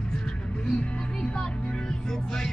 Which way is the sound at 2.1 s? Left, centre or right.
Centre.